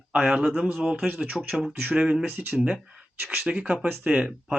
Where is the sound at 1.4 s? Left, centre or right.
Centre.